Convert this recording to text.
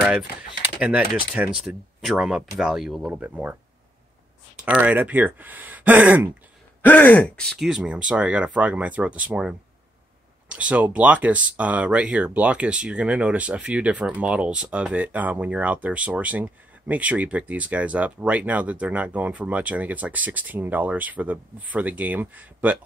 Drive, and that just tends to drum up value a little bit more. All right, up here. Excuse me, I'm sorry, I got a frog in my throat this morning. So Blokus, right here, Blokus, you're going to notice a few different models of it when you're out there sourcing. Make sure you pick these guys up. Right now that they're not going for much, I think it's like $16 for the game, but